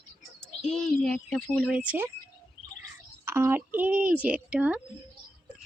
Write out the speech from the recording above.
এই যে একটা ফুল হয়েছে, আর এই যে একটা।